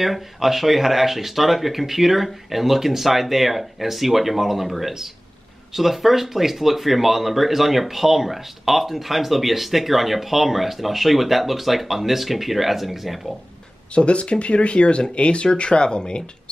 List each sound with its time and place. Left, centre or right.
0.0 s speech: centre
13.9 s speech: left